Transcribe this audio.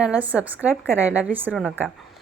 Subscribe करायला विसरू नका.